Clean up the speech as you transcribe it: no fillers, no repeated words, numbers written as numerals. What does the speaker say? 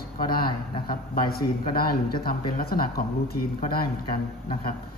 ก็ได้นะครับ by scene ก็ได้หรือจะทำเป็นลักษณะของ routine ก็ได้เหมือนกันนะครับ